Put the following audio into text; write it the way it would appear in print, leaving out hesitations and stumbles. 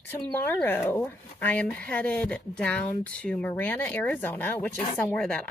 Tomorrow, I am headed down to Marana, Arizona, which is somewhere that